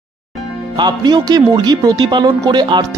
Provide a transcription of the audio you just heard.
আপনিও কি মুরগি প্রতিপালন করে আর্থিক